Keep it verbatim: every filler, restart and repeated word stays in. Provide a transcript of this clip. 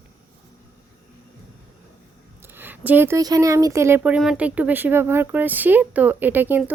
যেহেতু এখানে আমি তেলের পরিমাণটা একটু বেশি ব্যবহার করেছি, তো এটা কিন্তু।